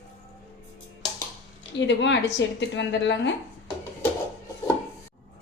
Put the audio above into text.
இதுவும் அடித்து எடுத்துகிட்டு வந்துடலாங்க.